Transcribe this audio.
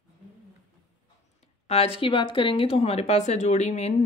आज की बात करेंगे तो हमारे पास है जोड़ी मेन।